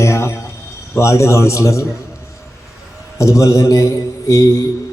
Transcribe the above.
ward councillor, അതുപോലെ തന്നെ ഈ